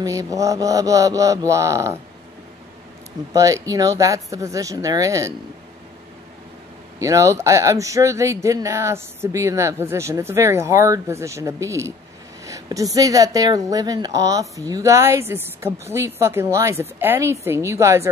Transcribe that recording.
Me, blah, blah, blah, blah, blah. But, you know, that's the position they're in. You know, I'm sure they didn't ask to be in that position. It's a very hard position to be. But to say that they're living off you guys is complete fucking lies. If anything, you guys are